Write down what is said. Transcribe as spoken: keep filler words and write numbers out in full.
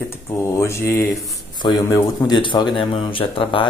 Tipo, hoje foi o meu último dia de folga, né? Amanhã eu já trabalho.